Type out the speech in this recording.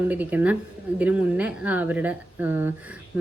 കൊണ്ടിരിക്കുന്ന ഇതിനു മുന്നേ അവരുടെ.